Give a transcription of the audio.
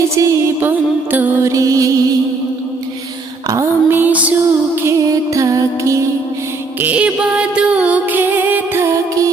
জীবন তরি। আমি সুখে থাকি কিবা দুঃখে থাকি।